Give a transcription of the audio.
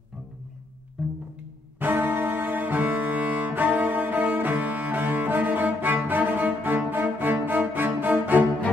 (no speech)